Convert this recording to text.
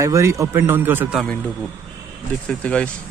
Driver he up and down कर सकता window को, देख सकते गाइस।